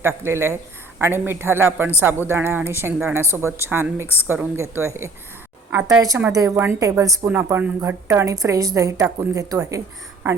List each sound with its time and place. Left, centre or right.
0.0 s a woman's voice: centre